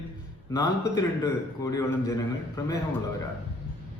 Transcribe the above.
42 കോടിയോളം ജനങ്ങൾ പ്രമേഹമുള്ളവരാണ്.